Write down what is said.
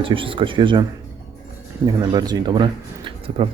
Wszystko świeże, jak najbardziej dobre. Co prawda.